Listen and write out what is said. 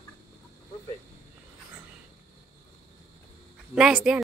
Perfect. Nice diyan.